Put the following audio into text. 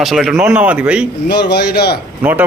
আসলে এটা নর না মাদি ভাই? নর ভাই এটা। নটা।